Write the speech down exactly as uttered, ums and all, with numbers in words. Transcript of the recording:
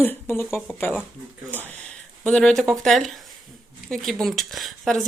Молоко купила. Відкривай. Будемо робити коктейль. Який бумчик. Зараз.